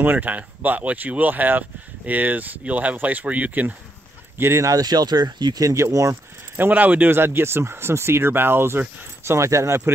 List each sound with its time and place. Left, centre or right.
0.0 s speech: right
4.4 s speech: right
4.6 s speech: right
6.5 s speech: right